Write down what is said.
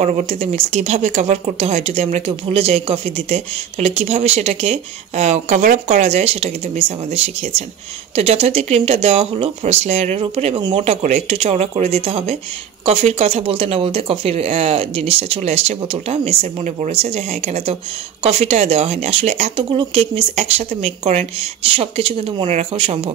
পরবর্তীতে মিক্স কীভাবে কভার করতে হয়, যদি আমরা কেউ ভুলে যাই কফি দিতে, তাহলে কিভাবে সেটাকে কভার আপ করা যায় সেটা কিন্তু মিস আমাদের শিখিয়েছেন। তো যথারীতি ক্রিমটা দেওয়া হলো ফার্স্ট লেয়ারের উপরে এবং মোটা করে একটু চওড়া করে দিতে হবে। কফির কথা বলতে না বলতে কফির জিনিসটা চলে আসছে, বোতলটা। মিসের মনে পড়েছে যে হ্যাঁ, এখানে তো কফিটা দেওয়া হয়নি। আসলে এতগুলো কেক মিস একসাথে মেক করেন যে সব কিছু কিন্তু মনে রাখাও সম্ভব।